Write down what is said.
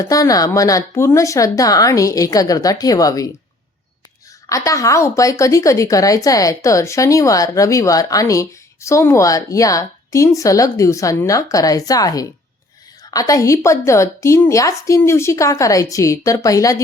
करताना मनात पूर्ण श्रद्धा आणि एकाग्रता ठेवावी. आता हा उपाय कधी कधी करायचा आहे, तर शनिवार, रविवार आणि सोमवार या 3 सलग दिवसांना करायचा आहे. आता ही पद्धत याच 3 दिवशी का करायची, तर पहिला